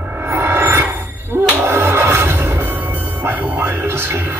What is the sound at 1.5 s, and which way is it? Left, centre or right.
Music, right.